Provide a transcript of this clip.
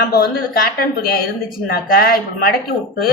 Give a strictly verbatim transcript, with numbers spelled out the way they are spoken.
நம்ம வந்து இது காட்டன் துணியாக இருந்துச்சுன்னாக்கா இப்படி மடக்கி விட்டு.